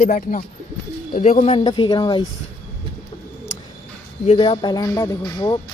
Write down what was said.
बैठना। तो देखो मैं अंडा फेंक रहा हूँ गाइस, ये गया पहला अंडा, देखो वो।